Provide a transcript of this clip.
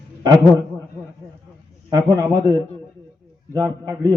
এখন আমাদের যার পাগড়ি।